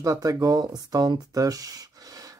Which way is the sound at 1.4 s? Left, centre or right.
Right.